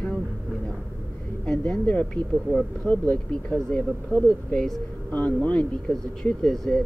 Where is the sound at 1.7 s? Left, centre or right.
Centre.